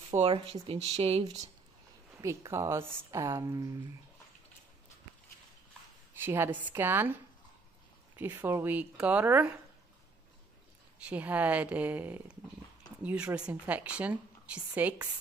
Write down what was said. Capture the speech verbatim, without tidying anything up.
Four, she's been shaved because um, she had a scan before we got her. She had a uterus infection. She's six.